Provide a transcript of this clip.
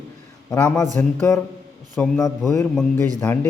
Rama Zhankar, Somnath Bhoir, Mangesh Dhande.